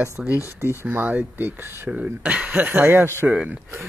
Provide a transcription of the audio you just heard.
Erst richtig mal dick schön. Feier schön.